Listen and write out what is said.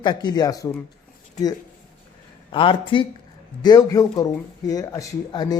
केली असून ते आर्थिक देवघेव करून हे अशी अनेक.